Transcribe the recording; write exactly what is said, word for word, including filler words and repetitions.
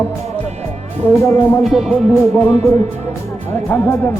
শহীদুর রহমানকে ফুল দিয়ে বরণ করে।